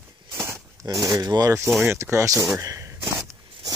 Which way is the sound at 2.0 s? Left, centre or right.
Right.